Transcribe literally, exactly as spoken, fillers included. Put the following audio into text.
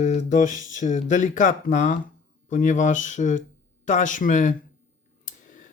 Dość delikatna, ponieważ taśmy.